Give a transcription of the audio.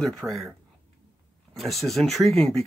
Prayer. This is intriguing.